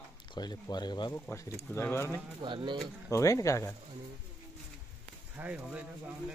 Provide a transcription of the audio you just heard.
कहिले परेको बाबु कसरी पूजा गर्ने हो कि काका? थाहै हुँदैन।